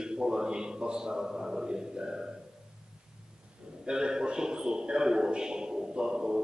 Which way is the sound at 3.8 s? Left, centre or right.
Right.